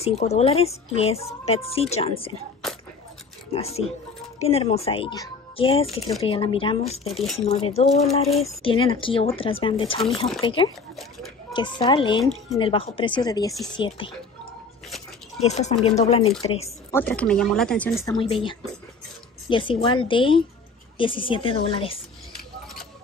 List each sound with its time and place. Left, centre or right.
0.0 s a woman's voice: left
3.5 s a woman's voice: left
15.4 s a woman's voice: left
16.6 s a woman's voice: centre